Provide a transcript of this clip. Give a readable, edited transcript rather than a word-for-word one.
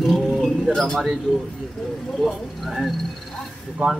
तो इधर हमारे जो ये जो दोस्त हैं दुकान।